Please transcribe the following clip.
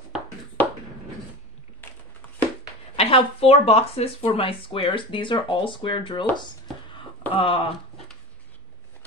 I have 4 boxes for my squares. These are all square drills.